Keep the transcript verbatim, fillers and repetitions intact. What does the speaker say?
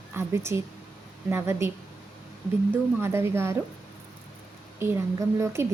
అభిజిత్, నవదీప్, బిందు మాధవి గారు ఈ రంగంలోకి.